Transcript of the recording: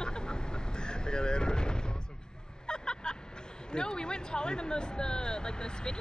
I got to edit it. That's awesome. No, we went taller than the spinny.